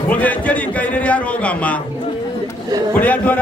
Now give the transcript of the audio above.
Mũthĩnjĩri Ngai rĩrĩa arũgama kũrĩ andũ.